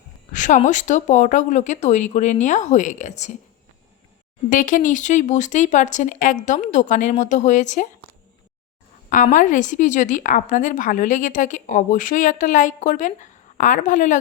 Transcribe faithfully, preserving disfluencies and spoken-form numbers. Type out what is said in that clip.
সমস্ত পরোটাগুলোকে তৈরি করে নেওয়া হয়ে গেছে। দেখে নিশ্চয়ই বুঝতেই পারছেন একদম দোকানের মতো হয়েছে। আমার রেসিপি যদি আপনাদের ভালো লেগে থাকে অবশ্যই একটা লাইক করবেন, আর ভালো লাগ।